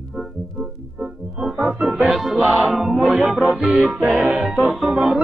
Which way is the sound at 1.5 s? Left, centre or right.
Right.